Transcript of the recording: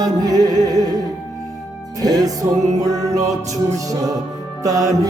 대속물로 주셨다네.